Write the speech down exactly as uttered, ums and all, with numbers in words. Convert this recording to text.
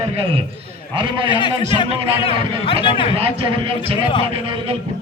அவர்கள், அருமை அண்ணன் சண்முகநாதன் அவர்கள், கடம்பூர் ராஜ் அவர்கள், செல்லப்பாண்டியன் அவர்கள்.